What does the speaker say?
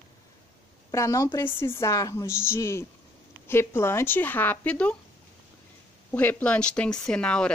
Para não precisarmos de replante rápido, o replante tem que ser na hora